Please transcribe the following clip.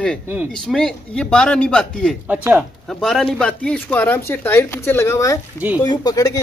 है। इसमें ये 12 निभाती है। अच्छा, 12 निभाती है। इसको आराम से टायर पीछे लगा हुआ है जी, तो यूं पकड़ के।